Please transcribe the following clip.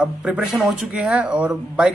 अब प्रिपरेशन हो चुकी है और बाइक।